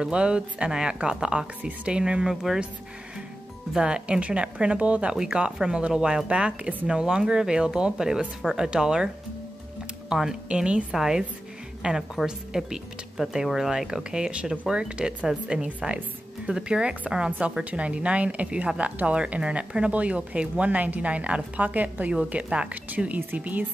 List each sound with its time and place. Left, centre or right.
0.0 s speech: centre
3.7 s speech: centre
6.9 s a woman's voice: centre